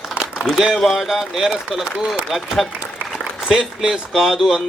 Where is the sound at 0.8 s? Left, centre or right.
Centre.